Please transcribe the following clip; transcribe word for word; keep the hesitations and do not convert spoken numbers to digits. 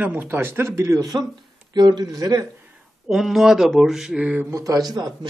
Muhtaçtır biliyorsun. Gördüğünüz üzere onluğa da borç e, muhtaçtır. altmış.